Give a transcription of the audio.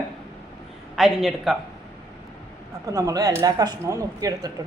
അരിഞ്ഞെടുക്കാം. അപ്പോൾ നമ്മൾ എല്ലാ കഷ്ണവും നുറുക്കിയെടുത്തിട്ടുണ്ട്.